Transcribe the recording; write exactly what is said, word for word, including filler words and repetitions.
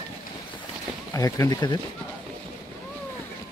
Ayaklarına dikkat et.